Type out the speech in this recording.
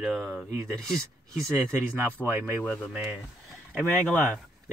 He said that he's not Floyd Mayweather, man. Hey, man, I ain't gonna lie.